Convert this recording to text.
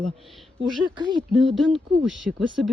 Уже квітне один кущик. Ви собі